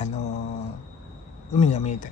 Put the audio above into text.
海が見えて。